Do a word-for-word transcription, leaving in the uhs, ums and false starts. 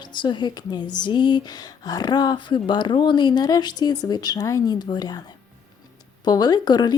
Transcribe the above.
Герцоги, князі, графи, барони і нарешті звичайні дворяни. Повели королі.